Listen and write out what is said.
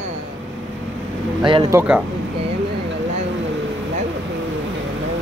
A ella le toca. Porque ya me regalaron el agua, pero me regalaron.